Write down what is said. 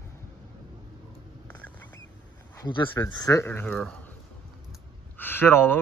He just been sitting here. Shit all